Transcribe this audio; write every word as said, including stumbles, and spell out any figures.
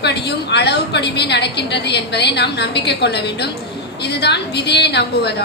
படியும் அளவுப்படியுமே நடக்கின்றது என்பதை நாம் நம்பிக்கை கொள்ள வேண்டும். இதுதான் விதியை நம்புவதாகும்.